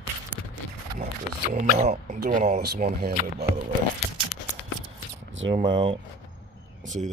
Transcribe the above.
I'm gonna have to zoom out. I'm doing all this one-handed, by the way. Zoom out. See